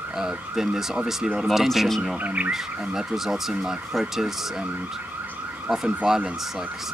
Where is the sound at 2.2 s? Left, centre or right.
Right.